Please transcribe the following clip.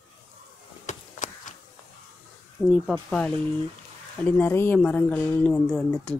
இனி பப்பாளி அப்படி நிறைய மரங்கள்னு வந்துட்டுருக்கு.